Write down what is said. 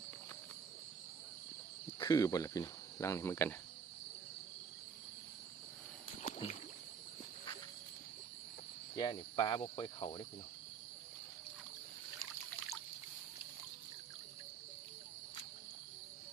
คือบ่ล่ะพี่น้อง ลังนี่เหมือนกันนะ แย่นี่ปลาบ่ค่อยเข้าเด้พี่น้อง